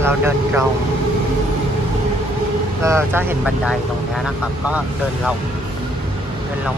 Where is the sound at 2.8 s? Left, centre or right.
Centre.